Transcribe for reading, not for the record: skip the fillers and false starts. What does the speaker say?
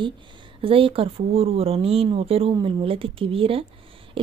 زي كارفور ورنين وغيرهم من المولات الكبيرة.